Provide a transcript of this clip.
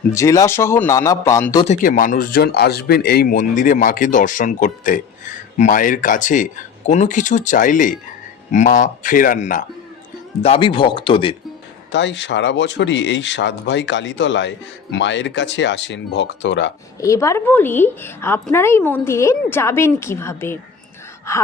জেলাসহ নানা প্রান্ত থেকে মানুষজন আসবেন এই মন্দিরে মাকে দর্শন করতে। মায়ের কাছে কোনো কিছু চাইলে মা ফেরান না, দাবি ভক্তদের। তাই সারা বছরই এই সাত ভাই কালীতলায় মায়ের কাছে আসেন ভক্তরা। এবার বলি আপনারা এই মন্দিরে যাবেন কিভাবে।